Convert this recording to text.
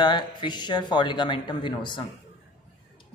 Fissure for ligamentum venosum.